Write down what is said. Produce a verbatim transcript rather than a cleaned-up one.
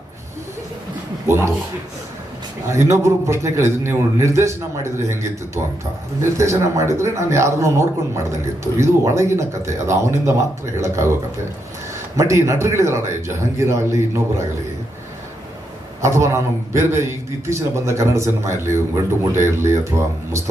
ಒಂದು. ಆ, ಇನ್ನೊಬ್ಬರು ಪ್ರಶ್ನೆ ಕೇಳಿದ್ರು, ನೀವು ನಿರ್ದೇಶನ ಮಾಡಿದರೆ ಹೆಂಗಿತ್ತಿತ್ತು ಅಂತ. ನಿರ್ದೇಶನ ಮಾಡಿದರೆ ನಾನು ಯಾರನ್ನೂ ನೋಡ್ಕೊಂಡು ಮಾಡ್ದಂಗಿತ್ತು. ಇದು ಒಳಗಿನ ಕತೆ, ಅದು ಅವನಿಂದ ಮಾತ್ರ ಹೇಳೋಕ್ಕಾಗೋ ಕತೆ. ಬಟ್ ಈ ನಟರುಗಳಿದಾರಲ್ಲ, ಈ ಜಹಾಂಗೀರ್ ಆಗಲಿ, ಇನ್ನೊಬ್ಬರಾಗಲಿ, ಅಥವಾ ನಾನು ಬೇರೆ ಬೇರೆ ಈಗ ಇತ್ತೀಚಿನ ಬಂದ ಕನ್ನಡ ಸಿನಿಮಾ ಇರಲಿ, ಗಂಟು ಮೂಟೆ ಇರಲಿ ಅಥವಾ ಮುಸ್ತ.